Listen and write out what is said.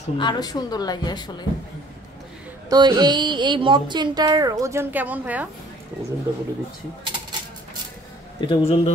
আরো সুন্দর লাগে আসলে। তো এই মপ চেনটার ওজন কেমন ভাইয়া? ওজনটা বলে দিচ্ছি, এটা ওজনটা।